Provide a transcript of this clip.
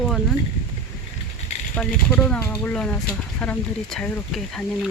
소원은 빨리 코로나가 물러나서 사람들이 자유롭게 다니는.